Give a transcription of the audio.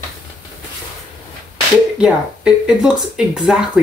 It looks exactly